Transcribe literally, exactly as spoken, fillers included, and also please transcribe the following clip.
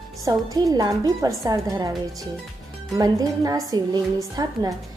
સૌથી લાંબી પરસાળ ધરાવે છે. મંદિરના શિવલિંગની સ્થાપના.